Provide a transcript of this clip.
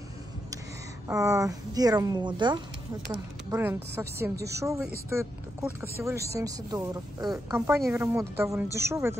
Vero Moda. Это бренд совсем дешевый и стоит куртка всего лишь $70. Компания Vero Moda довольно дешевая. Это